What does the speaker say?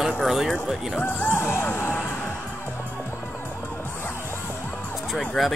it earlier, but you know. Let's try grabbing.